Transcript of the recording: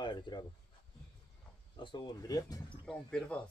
Are treabă. Asta un drept. Ca un pervaz.